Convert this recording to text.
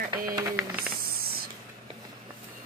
Is.